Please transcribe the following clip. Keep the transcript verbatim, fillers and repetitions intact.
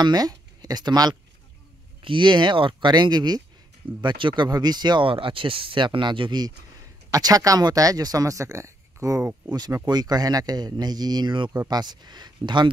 में इस्तेमाल किए हैं और करेंगे भी, बच्चों के भविष्य और अच्छे से अपना जो भी अच्छा काम होता है, जो समझ सके को उसमें कोई कहे ना कि नहीं जी इन लोगों के पास धन।